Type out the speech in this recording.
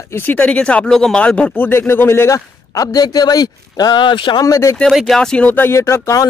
इसी तरीके से आप लोगों को माल भरपूर देखने को मिलेगा। अब देखते हैं भाई शाम में देखते हैं भाई क्या सीन होता है, ये ट्रक कहाँ।